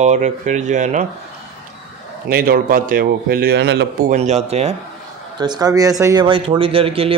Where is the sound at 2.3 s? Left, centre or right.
Right.